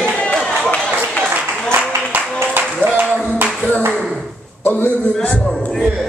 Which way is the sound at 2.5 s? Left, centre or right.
Right.